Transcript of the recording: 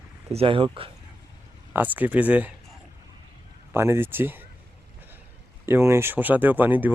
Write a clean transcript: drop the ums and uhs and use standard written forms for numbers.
তো যাই হোক, আজকে পেঁয়াজে পানি দিচ্ছি এবং এই শসাতেও পানি দিব।